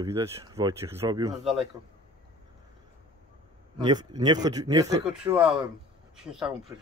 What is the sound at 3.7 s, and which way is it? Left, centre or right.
Speech, centre.